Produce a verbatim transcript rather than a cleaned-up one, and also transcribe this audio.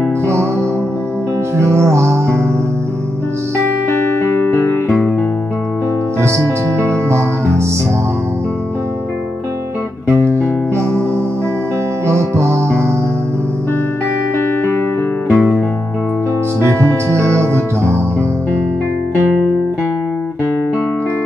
Close your eyes, listen to my song, lullaby, sleep until the dawn.